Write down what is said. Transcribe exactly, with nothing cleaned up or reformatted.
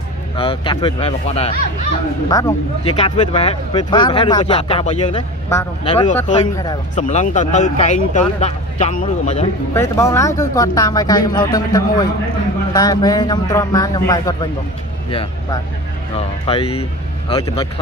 ការធ្វើប្រហែលរបស់គាត់ដែរ? បាទបង។ ជាការធ្វើប្រហែលពេលធ្វើប្រហែលឬក៏ជាឱកាសរបស់យើងទេ? បាទបង។ ដែលឬក៏ឃើញសម្លឹងទៅទៅកែងទៅដាក់ចំឬក៏មិនហ្នឹង? ពេលដំបូងឡើយគឺគាត់តាមវាយកែងខ្ញុំរហូតទៅទឹកមួយតែពេលខ្ញុំទ្រាំបានខ្ញុំវាយគាត់វិញបង។ យ៉ា បាទ។ អូហើយចំណុច។